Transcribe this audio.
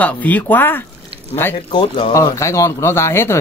Phí quá. Mất hết cốt rồi. Cái ngon của nó ra hết rồi.